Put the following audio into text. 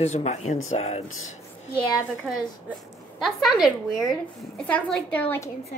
Those are my insides. Yeah, because that sounded weird. It sounds like they're like inside.